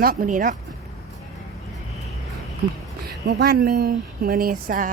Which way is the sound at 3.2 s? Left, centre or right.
Right.